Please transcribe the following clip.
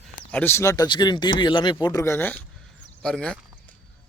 அடிஷ்னலாக touch screen TV எல்லாமே போட்டிருக்காங்க பாருங்கள்.